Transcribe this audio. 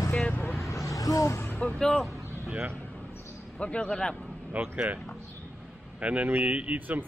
Two photo. Yeah. Photograph. Okay. And then we eat some.